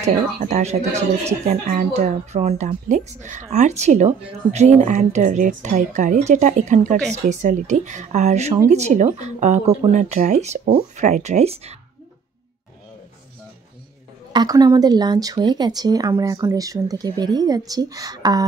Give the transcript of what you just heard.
তার সাথে ছিল chicken and prawn dumplings, আর ছিল green and red Thai curry, যেটা এখানকার স্পেশালিটি। আর সঙ্গে ছিল কোকোনাট রাইস ও ফ্রাইড রাইস। এখন আমাদের লাঞ্চ হয়ে গেছে, আমরা এখন রেস্টুরেন্ট থেকে বেরিয়ে যাচ্ছি।